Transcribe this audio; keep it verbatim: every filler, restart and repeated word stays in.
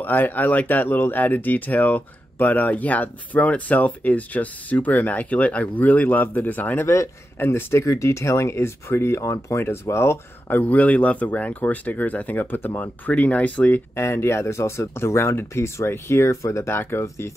I, I like that little added detail. But uh, yeah, the throne itself is just super immaculate. I really love the design of it, and the sticker detailing is pretty on point as well. I really love the Rancor stickers. I think I put them on pretty nicely. And yeah, there's also the rounded piece right here for the back of the